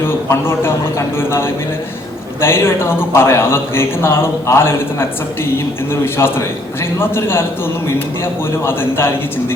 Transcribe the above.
പണ്ട് തൊട്ടേ നമ്മൾ കണ്ടുവരുന്ന, I mean, ധൈര്യമായിട്ട് നമുക്ക് പറയാം, അത് കേൾക്കുന്ന ആളും ആ ലെവലിൽ തന്നെ അക്സെപ്റ്റ് ചെയ്യും എന്നൊരു വിശ്വാസത്തിലായി. പക്ഷെ ഇന്നത്തെ ഒരു കാലത്ത് ഒന്നും മിണ്ടിയാൽ പോലും അതെന്തായിരിക്കും ചിന്തിക്കുക.